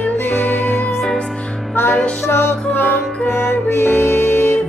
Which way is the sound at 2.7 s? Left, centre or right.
Left.